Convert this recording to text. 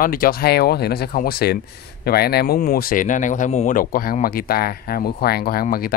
Nó đi cho theo thì nó sẽ không có xịn. Như vậy anh em muốn mua xịn anh em có thể mua mũi đục của hãng Makita, mũi khoan của hãng Makita.